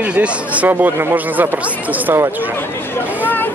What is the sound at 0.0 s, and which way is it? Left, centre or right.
Speech, centre.